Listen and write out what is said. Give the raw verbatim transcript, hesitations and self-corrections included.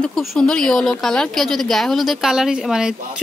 খুব সুন্দর yellow colour. কেউ যদি গায়ে হলুদের কালার মানে।